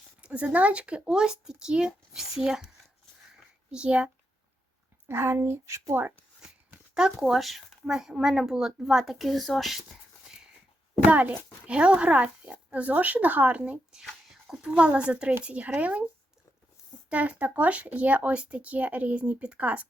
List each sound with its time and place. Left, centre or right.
0.2 s speech: centre
3.7 s speech: centre
5.0 s speech: right
5.9 s speech: right
6.9 s speech: centre
10.2 s dog: centre
11.0 s speech: right
14.0 s speech: centre
17.1 s speech: centre